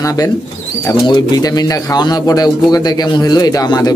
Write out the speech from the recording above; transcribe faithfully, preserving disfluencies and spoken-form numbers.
জানাবেন, এবং ওই ভিটামিনটা খাওয়ানোর পরে উপকারটা কেমন হলো এটা আমাদের।